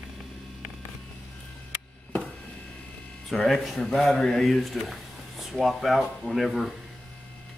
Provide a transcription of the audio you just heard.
It's our extra battery I use to swap out whenever.